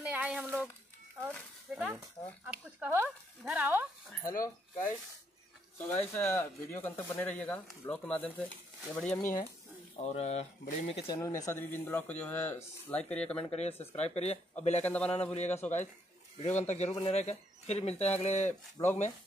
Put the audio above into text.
में आए हम लोग। और बेटा आप कुछ कहो, इधर आओ। Hello guys, तो गाइस वीडियो के अंत तक बने रहिएगा ब्लॉग के माध्यम से। ये बड़ी अम्मी है और बड़ी अम्मी के चैनल मेशा देवी बिंद ब्लॉग को जो है लाइक करिए, कमेंट करिए, सब्सक्राइब करिए और बेल आइकन दबाना ना भूलिएगा। So guys video के अंत तक जरूर बने रहिएगा। फिर मिलते हैं अगले ब्लॉग में।